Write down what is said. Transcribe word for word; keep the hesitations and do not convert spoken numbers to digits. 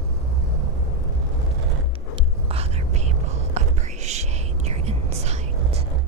Other people appreciate your insight.